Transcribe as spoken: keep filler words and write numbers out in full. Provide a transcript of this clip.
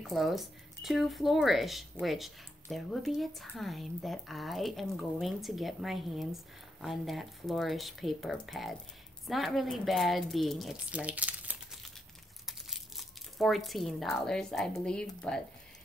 Close to Flourish, which there will be a time that I am going to get my hands on that Flourish paper pad. It's not really bad being it's like fourteen dollars, I believe, but